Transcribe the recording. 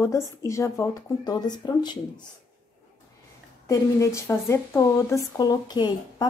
Todas e já volto com todas prontinhas. Terminei de fazer todas, coloquei